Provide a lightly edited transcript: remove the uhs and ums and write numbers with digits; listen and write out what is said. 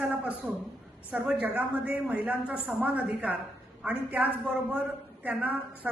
सालापासून सर्व जगामध्ये महिलांचा समान अधिकार आणि त्याचबरोबर त्यांना.